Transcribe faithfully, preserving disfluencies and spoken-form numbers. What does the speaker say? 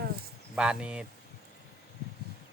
บาดนี้